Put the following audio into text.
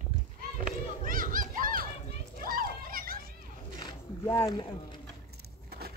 گرم.